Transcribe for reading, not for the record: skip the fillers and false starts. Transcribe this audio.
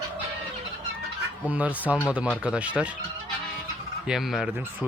Bunları salmadım arkadaşlar. Yem verdim, su.